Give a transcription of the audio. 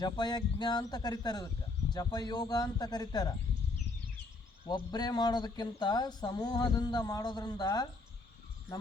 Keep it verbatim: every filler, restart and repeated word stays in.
ಜಪಯಜ್ಞ ಅಂತ ಕರೀತಾರೆ ಅದಕ್ಕೆ, ಜಪಯೋಗ ಅಂತ ಕರೀತಾರೆ. ಒಬ್ಬರೇ ಮಾಡೋದಕ್ಕಿಂತ ಸಮೂಹದಿಂದ ಮಾಡೋದ್ರಿಂದ.